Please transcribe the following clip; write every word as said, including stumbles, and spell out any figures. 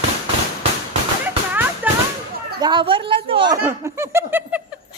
अरे थांब, थांब. घाबरला तो.